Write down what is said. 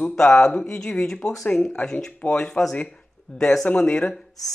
Resultado e divide por 100. A gente pode fazer dessa maneira.